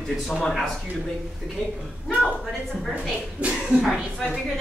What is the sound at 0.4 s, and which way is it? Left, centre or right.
Speech, centre.